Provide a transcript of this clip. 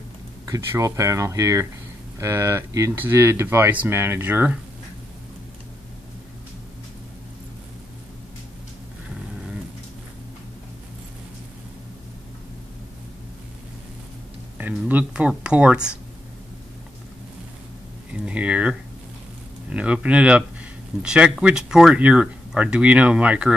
Control panel here into the device manager. And look for ports in here and open it up and check which port your Arduino Micro